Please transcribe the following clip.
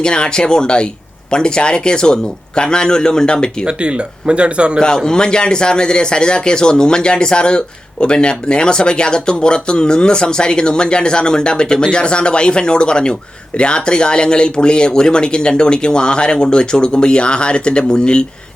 ഇങ്ങനെ ആക്ഷേപം ഉണ്ടായി. പണ്ട് ചാരക്കേസ് വന്നു, കർണാനും വല്ലതും മിണ്ടാൻ പറ്റിയോ? പറ്റിയില്ല. ഉമ്മൻചാണ്ടി സാറിന്റെ ഉമ്മൻചാണ്ടി സാറിനെതിരെ സരിതാ കേസ് വന്നു. ഉമ്മൻചാണ്ടി സാറ് പിന്നെ നിയമസഭയ്ക്കകത്തും പുറത്തും നിന്ന് സംസാരിക്കുന്ന ഉമ്മൻചാണ്ടി സാറിന് മിണ്ടാൻ പറ്റി. ഉമ്മൻചാണ്ടി സാറിന്റെ വൈഫ് എന്നോട് പറഞ്ഞു, രാത്രി കാലങ്ങളിൽ പുള്ളിയെ 1 മണിക്കും 2 മണിക്കും ആഹാരം കൊണ്ട് വെച്ചു കൊടുക്കുമ്പോൾ ഈ ആഹാരത്തിന്റെ മുന്നിൽ